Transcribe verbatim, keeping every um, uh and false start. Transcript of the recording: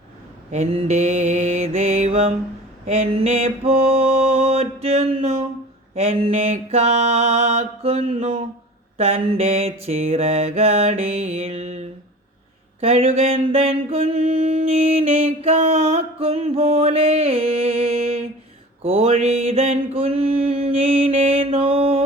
എന്റെ ദൈവം എന്നെ പോറ്റുന്നു, എന്നെ കാക്കുന്നു തന്റെ ചിറകടിയിൽ. കഴുകൻ തൻ കുഞ്ഞിനെ കാക്കും പോലെ കോഴി തൻ കുഞ്ഞിനെ നോ.